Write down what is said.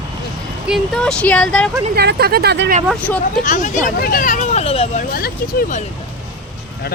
কিন্তু শিয়ালদার ওখানে যারা থাকে তাদের ব্যবহার সত্যি খুব ভালো। আমাদের ওখানকার আরো ভালো ব্যবহার, বলো কিছুই বলে না।